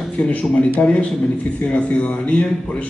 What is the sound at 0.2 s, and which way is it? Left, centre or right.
A man's voice, left.